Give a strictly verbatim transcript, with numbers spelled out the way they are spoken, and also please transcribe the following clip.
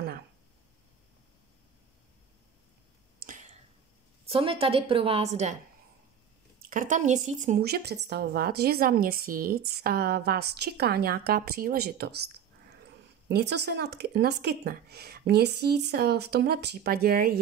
Co mi tady pro vás jde? Karta měsíc může představovat, že za měsíc vás čeká nějaká příležitost. Něco se naskytne. Měsíc v tomhle případě